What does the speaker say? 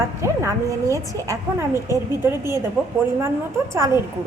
পাত্রে নামিয়ে নিয়েছি। এখন আমি এর ভিতরে দিয়ে দেবো পরিমাণ মতো চালের গুঁড়ো।